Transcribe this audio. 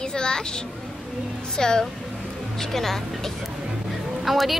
Lash. So, just gonna. And what do you